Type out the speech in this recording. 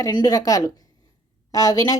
రెండు రకాలు. వినాయక.